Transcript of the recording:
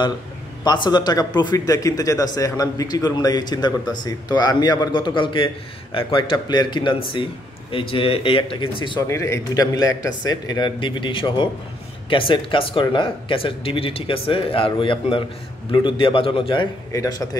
আর 5000 টাকা প্রফিট দিয়ে কিনতে চাইতেছে, এখন আমি বিক্রি করবো না এই চিন্তা করতেছি। তো আমি আবার গতকালকে কয়েকটা প্লেয়ার কিনে আনছি। এই যে এই একটা কিনছি সনির, এই দুইটা মিলে একটা সেট, এটা ডিভিডি সহ, ক্যাসেট কাজ করে না, ক্যাসেট ডিভিডি ঠিক আছে, আর ওই আপনার ব্লুটুথ দিয়ে বাজানো যায়। এটার সাথে।